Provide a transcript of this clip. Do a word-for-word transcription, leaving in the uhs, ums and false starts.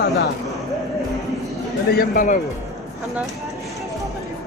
তাহলে গেম ভালো হবো।